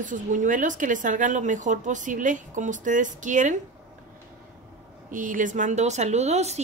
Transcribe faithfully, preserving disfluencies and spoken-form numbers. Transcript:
Sus buñuelos, que les salgan lo mejor posible, como ustedes quieren. Y les mando saludos.